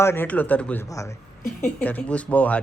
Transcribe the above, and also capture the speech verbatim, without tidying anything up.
ને એટલું તરબૂચ ભાવે. તરબૂચ બહુ સારું.